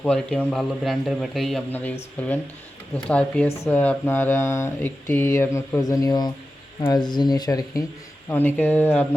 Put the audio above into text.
Quality এবং ভালো ব্র্যান্ডের ব্যাটারি আপনারা ইউজ করবেন। জাস্ট আইপিএস আপনার একটি আপনার প্রয়োজনীয় জিনিস আর কি। অনেকে আপনার।